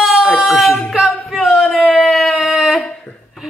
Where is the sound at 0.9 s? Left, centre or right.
Centre.